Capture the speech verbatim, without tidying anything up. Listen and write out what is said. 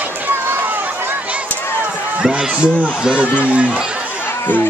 Bad snap. That'll be a